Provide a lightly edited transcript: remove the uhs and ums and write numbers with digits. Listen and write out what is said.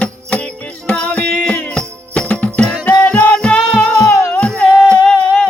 শ্রীকৃষ্ণ বিচ্ছেদের নলে।